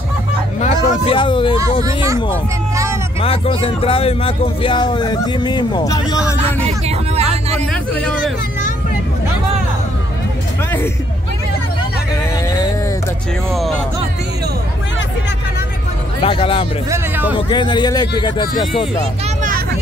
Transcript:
Más confiado de vos mismo. Más concentrado y más confiado de ti mismo. Ya vio, don Johnny. Al ponérselo ya va a ver. Está chivo. Dos tiros. Da calambre. Como que energía eléctrica te azota.